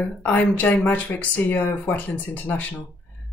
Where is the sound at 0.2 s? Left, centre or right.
Left.